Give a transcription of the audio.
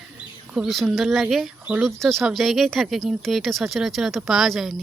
খুবই সুন্দর লাগে। হলুদ তো সব জায়গায় থাকে, কিন্তু এটা সচরাচর অত পাওয়া যায়নি।